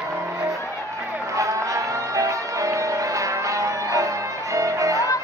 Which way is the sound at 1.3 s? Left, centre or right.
Right.